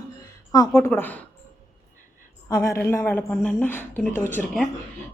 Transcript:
போட்டுக்கூடா. வேறு என்ன வேலை பண்ணேன்னா துணி துவைச்சிருக்கேன்.